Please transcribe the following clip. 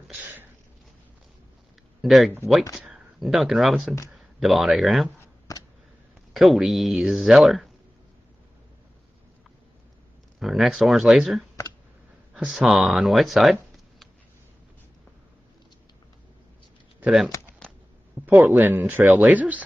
Derek White, Duncan Robinson, Devonte Graham, Cody Zeller. Our next orange laser, Hassan Whiteside. To them Portland Trailblazers.